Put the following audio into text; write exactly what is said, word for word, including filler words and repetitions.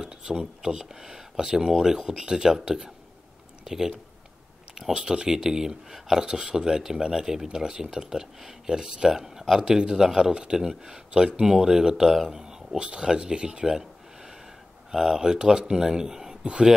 Сумд бол бас юм муурыг худалдаж авдаг. Тэгээд устгал хийдэг ийм арга зуршил байд юм байна. Тэгээ бид нар бас энэ тал дээр ярилцлаа. Ард иргэдэд анхааруулах тэр нь золбон муурыг одоо устгах ажил эхэлж байна. А хоёрдугаарт нь үхрээ.